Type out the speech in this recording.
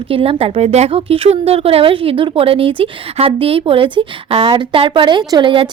কিনলাম। তারপরে দেখো কি সুন্দর করে আবার সিঁদুর পরে নিয়েছি, হাত দিয়েই পরেছি। আর তারপরে চলে যাচ্ছি।